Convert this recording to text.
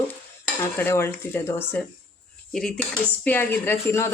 ಆ ಕಡೆ ಹೊಳ್ತಿದೆ ದೋಸೆ. ಈ ರೀತಿ ಕ್ರಿಸ್ಪಿಯಾಗಿದ್ದರೆ ತಿನ್ನೋದು.